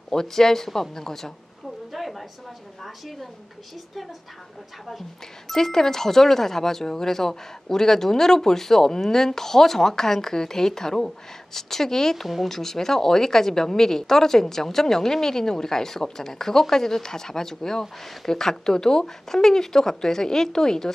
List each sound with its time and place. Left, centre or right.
0.1 s speech: centre
1.9 s a sound: centre
2.8 s a woman's voice: centre
5.5 s speech: centre